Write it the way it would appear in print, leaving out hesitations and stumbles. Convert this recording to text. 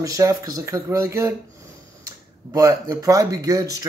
a chef because I cook really good. But it'll probably be good straight.